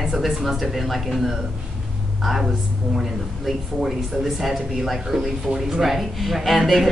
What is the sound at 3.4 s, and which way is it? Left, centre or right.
A woman's voice, centre.